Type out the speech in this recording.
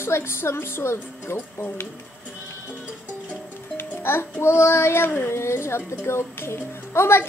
Like some sort of goat bone. Well, whatever it is, I'm the Goat King. Oh my